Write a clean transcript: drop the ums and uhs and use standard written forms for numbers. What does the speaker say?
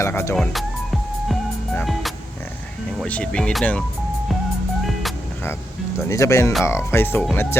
ราคาโจร นะครับ ให้หัวฉีดวิ่งนิดนึง นะครับตัวนี้จะเป็นไฟสูงนะจ๊ะ